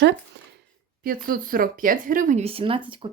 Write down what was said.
545 гривень 18 копійок.